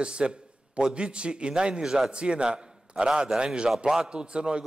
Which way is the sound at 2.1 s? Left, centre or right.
Right.